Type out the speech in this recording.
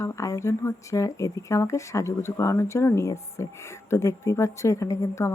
আয়োজন হচ্ছে, আর এদিকে আমাকে সাজুগুজু করানোর জন্য নিয়ে এসছে। তো দেখতেই পাচ্ছ এখানে কিন্তু।